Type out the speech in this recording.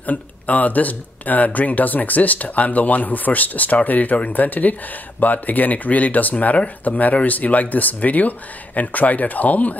This drink doesn't exist. I'm the one who first started it or invented it. But again, it really doesn't matter. The matter is you like this video and try it at home.